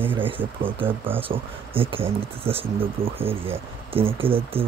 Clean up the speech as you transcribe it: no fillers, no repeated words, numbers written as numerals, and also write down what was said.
Negra y se explota el vaso. Es que Angie está haciendo brujería. Tiene que darte.